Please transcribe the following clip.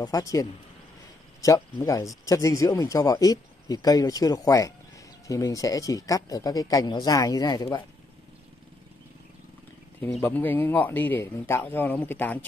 Nó phát triển chậm với cả chất dinh dưỡng mình cho vào ít thì cây nó chưa được khỏe, thì mình sẽ chỉ cắt ở các cái cành nó dài như thế này thôi các bạn. Thì mình bấm cái ngọn đi để mình tạo cho nó một cái tán.